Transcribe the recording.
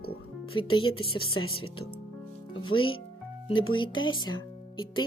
Віддаєтеся Всесвіту. Ви не боїтеся йти.